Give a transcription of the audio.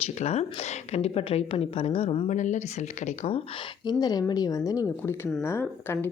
வச்சுக்கலாம். கண்டிப்பாக ட்ரை பண்ணி பாருங்கள், ரொம்ப நல்ல ரிசல்ட் கிடைக்கும். இந்த ரெமடியை வந்து நீங்கள் குடிக்கணுன்னா கண்டிப்பாக.